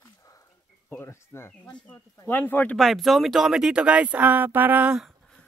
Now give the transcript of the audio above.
Oras na. 1:45. So, huminto kami dito, guys, para